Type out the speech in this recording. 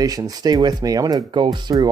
Stay with me. I'm going to go through